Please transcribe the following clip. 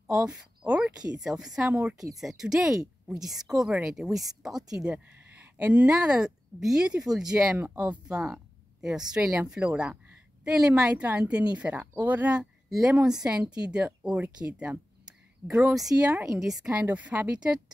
Of orchids, of some orchids. Today we discovered, we spotted another beautiful gem of the Australian flora, Thelymitra antennifera, or lemon-scented orchid. Grows here in this kind of habitat.